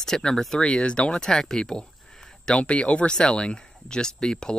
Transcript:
Tip number 3 is don't attack people. Don't be overselling, just be polite.